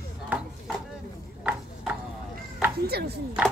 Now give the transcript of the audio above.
진짜 로스님.